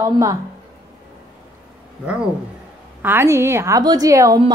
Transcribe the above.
엄마. 나 어머니. 아니, 아버지의 엄마.